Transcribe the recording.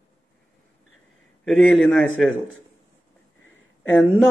Really nice results. And